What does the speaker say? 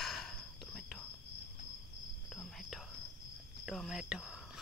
Tomato, tomato, tomato.